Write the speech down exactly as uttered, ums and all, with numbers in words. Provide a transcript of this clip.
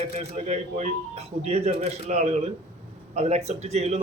ഹേറ്റേഴ്സിനൊക്കെ പോയി പുതിയ ജനറേഷനിലെ ആളുകൾ അതിനെ അക്സെപ്റ്റ് ചെയ്യലും.